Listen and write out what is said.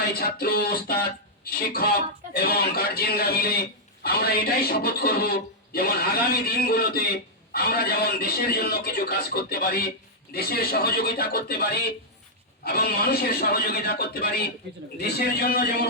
ছাত্র, ওস্তাদ, শিক্ষক এবং গার্জেনরা মিলে আমরা এটাই শপথ করব, যেমন আগামী দিনগুলোতে আমরা যেমন দেশের জন্য কিছু কাজ করতে পারি, দেশের সহযোগিতা করতে পারি এবং মানুষের সহযোগিতা করতে পারি, দেশের জন্য যেমন।